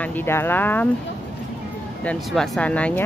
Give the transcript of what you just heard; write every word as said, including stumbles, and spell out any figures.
Di dalam dan suasananya.